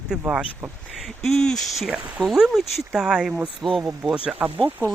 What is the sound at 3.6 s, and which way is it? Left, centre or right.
Speech, centre.